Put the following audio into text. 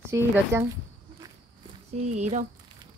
シロちゃん、シロ。